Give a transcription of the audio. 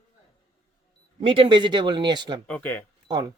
Meet and vegetable নিয়ে আসলাম। ওকে। On.